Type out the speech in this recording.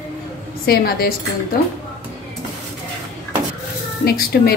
Same అదే స్పూన్తో. Next.